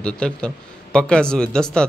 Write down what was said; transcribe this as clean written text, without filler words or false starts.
Детектор показывает достаточно.